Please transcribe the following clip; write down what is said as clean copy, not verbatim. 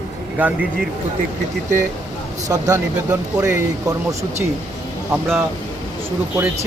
গান্ধীজির প্রতিকৃতিতে শ্রদ্ধা নিবেদন করে এই কর্মসূচি আমরা শুরু করেছি।